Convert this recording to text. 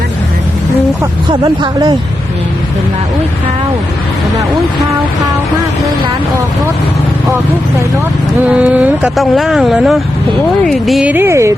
ขอดวันพระเลย แม่นเพิ่นว่าอุ้ยข้าวเพิ่นว่าอุ้ยข้าวข้าวมากเลยหลานออกรถออกลูกใส่รถ ก็ต้องล่างแล้วเนาะอุ้ยดีดิ